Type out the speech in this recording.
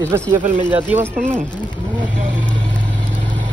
इसमें CFL मिल जाती है वास्तव में।